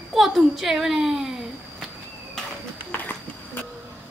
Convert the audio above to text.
Quaj toog tse ne.